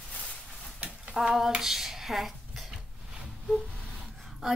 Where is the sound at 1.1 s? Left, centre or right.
Centre.